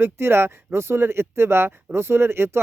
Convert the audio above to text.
ব্যক্তিরা রসুলের ইত্তেবা, রসুলের।